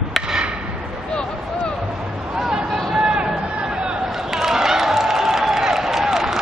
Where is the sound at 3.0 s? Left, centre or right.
Centre.